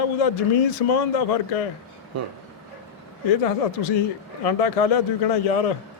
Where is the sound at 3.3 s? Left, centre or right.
Left.